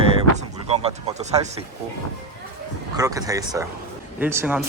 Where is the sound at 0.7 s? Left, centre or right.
Centre.